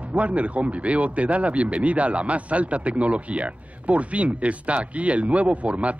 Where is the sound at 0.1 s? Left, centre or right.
Right.